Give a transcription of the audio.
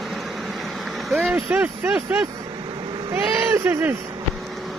Ses, ses, ses. Ses, ses.